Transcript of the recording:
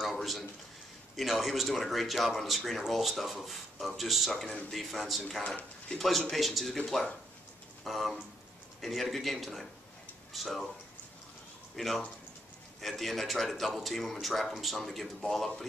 Turnovers, and you know, he was doing a great job on the screen and roll stuff of just sucking in the defense and kind of, he plays with patience. He's a good player. And he had a good game tonight. So, you know, at the end I tried to double team him and trap him some to give the ball up, but